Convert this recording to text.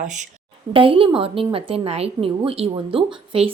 Daily morning ಮತ್ತು night ನೀವು ಈ ಒಂದು ಫೇಸ್.